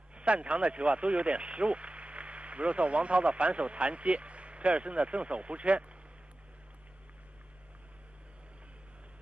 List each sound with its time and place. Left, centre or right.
0.1 s speech: right